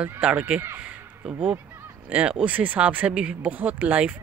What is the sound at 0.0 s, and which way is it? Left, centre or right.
Speech, right.